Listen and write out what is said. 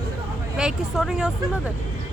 Belki sorun yosundadır.